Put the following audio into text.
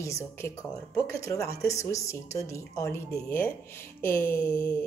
Viso che corpo, che trovate sul sito di Holidee e